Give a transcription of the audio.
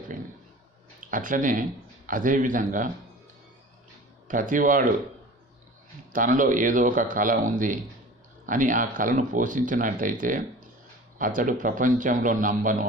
అయిపోయింది. అట్లనే అదేవిధంగా ప్రతివాడు తనలో ఏదో ఒక కళ ఉంది అని ఆ కళను పోషించినట్టయితే అతడు ప్రపంచంలో నంబర్.